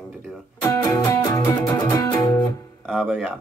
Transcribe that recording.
To do. But yeah.